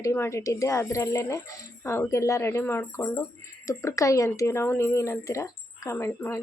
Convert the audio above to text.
Ready ಮಾಡಿಟ್ಟಿದ್ದೆ. ಅದರಲ್ಲೇ ಅವಾಗೆಲ್ಲ ready ಮಾಡಿಕೊಂಡು, ತುಪ್ರಕಾಯಿ ಅಂತೀವಿ ನಾವು, ನೀವೇನಂತೀರ ಕಾಮೆಂಟ್ ಮಾಡಿ.